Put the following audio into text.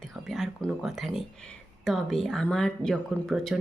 হবে, আর কোনো কথা নেই। তবে আমার যখন প্রচণ্ড।